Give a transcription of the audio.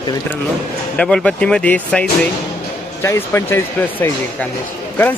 तर मित्रांनो, double पत्तीमध्ये size आहे, 40-45 प्लस साईज आहे कांद्याची. करण.